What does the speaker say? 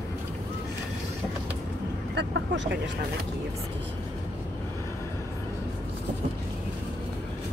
Так похож, конечно, на киевский.